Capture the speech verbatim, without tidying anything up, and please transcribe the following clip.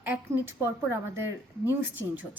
এক মিনিট পর পর আমাদের নিউজ চেঞ্জ হচ্ছে।